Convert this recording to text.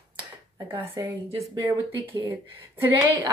Like I say, just bear with the kid. Today,